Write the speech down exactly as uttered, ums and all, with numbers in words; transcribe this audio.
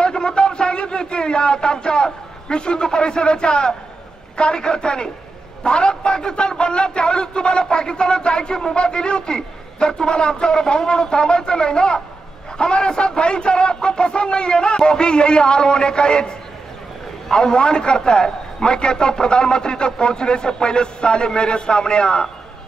मुद्दाम सांगितली होती या आता आमच्या विश्व हिंदू परिषदेच्या कार्यकर्त्यांनी, भारत पाकिस्तान बनला त्यावेळी तुम्हाला पाकिस्तानात जायची मुभा दिली होती. जर तुम्हाला आमच्यावर भाऊ म्हणून थांबायचं नाही ना, हमारे साथ भाईचारा आपको पसंद नहीं है ना, वो भी यही हाल होने का एक आह्वान करता है. मैं कहता हूं, प्रधानमंत्री तक पहुंचने से पहले साले मेरे सामने आ.